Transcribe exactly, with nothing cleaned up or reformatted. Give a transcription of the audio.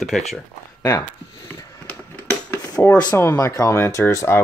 the picture. Now, for some of my commenters, I